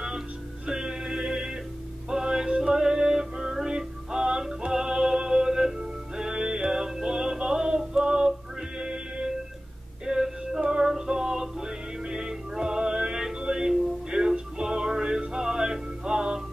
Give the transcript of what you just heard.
See, by slavery unclouded, the emblem of the free. Its stars all gleaming brightly, its glories high.